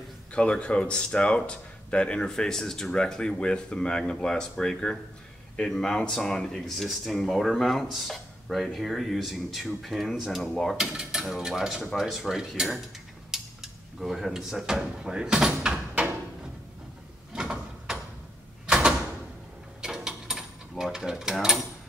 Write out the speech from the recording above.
Color code stout that interfaces directly with the MagnaBlast breaker. It mounts on existing motor mounts right here using two pins and a latch device right here. Go ahead and set that in place. Lock that down.